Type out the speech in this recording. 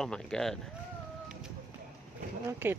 Oh my God. Okay.